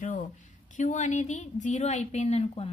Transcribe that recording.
Q అనేది 0 అయిపోయింది అనుకో.